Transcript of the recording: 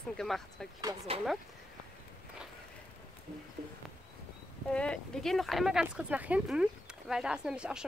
Gemacht, sag ich mal so, ne? Wir gehen noch einmal ganz kurz nach hinten, weil da ist nämlich auch schon